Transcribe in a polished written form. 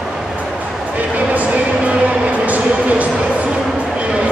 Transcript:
E per la Serenno, il secondo Stazione.